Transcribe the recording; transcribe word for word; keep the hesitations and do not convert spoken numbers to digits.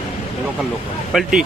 Local local. पलटी.